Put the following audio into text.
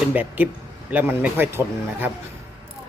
เป็นแบบกิ๊บแล้วมันไม่ค่อยทนนะครับ